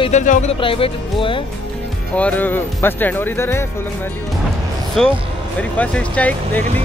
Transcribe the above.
इधर जाओगे तो प्राइवेट वो है और बस स्टैंड, और इधर है सोलंग वैली। सो मेरी फर्स्ट हिचहाइक देख ली।